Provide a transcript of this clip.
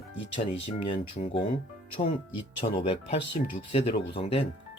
2020년 준공 총 2586세대로 구성된